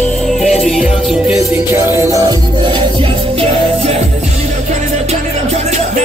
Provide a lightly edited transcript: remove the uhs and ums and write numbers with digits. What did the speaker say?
Baby, I'm too busy counting all these blessings. Count it up, count it up, count it up, count it up.